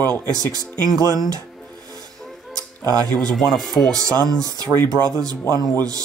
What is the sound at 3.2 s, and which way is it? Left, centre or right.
Speech, centre.